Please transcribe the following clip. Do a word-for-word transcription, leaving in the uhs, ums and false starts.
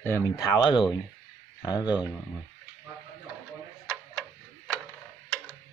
Đây là mình tháo ra rồi, tháo ra rồi mọi người.